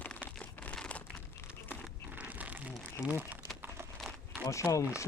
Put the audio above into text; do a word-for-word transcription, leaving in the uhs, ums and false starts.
Evet, bunu aşı almışız.